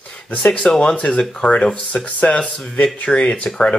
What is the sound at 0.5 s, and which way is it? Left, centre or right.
Speech, centre.